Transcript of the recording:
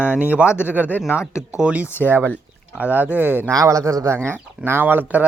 நீங்கள் பார்த்துட்டு இருக்கிறது நாட்டுக்கோழி சேவல். அதாவது நான் வளர்த்துறது தாங்க. நான் வளர்த்துற.